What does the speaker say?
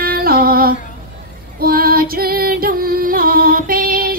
lò 我主动老背。